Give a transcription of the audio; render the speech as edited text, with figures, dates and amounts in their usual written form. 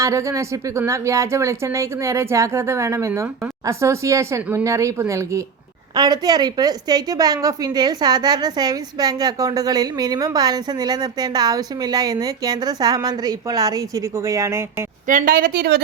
ആരോഗ്യം നശിപ്പിക്കുന്ന വ്യാജ വെളിച്ചെണ്ണയ്ക്ക് നേരെ ജാഗ്രത വേണമെന്നും അസോസിയേഷൻ മുന്നറിയിപ്പ് നൽകി. അടുത്ത അറിയിപ്പ്, state bank of ഇന്ത്യയിൽ സാധാരണ സേവിങ്സ് ബാങ്ക് അക്കൗണ്ടുകളിൽ മിനിമം ബാലൻസ് നിലനിർത്തേണ്ട ആവശ്യമില്ല എന്ന് കേന്ദ്ര സഹമന്ത്രി ഇപ്പോൾ അറിയിച്ചിരിക്കുകയാണ്. 2020.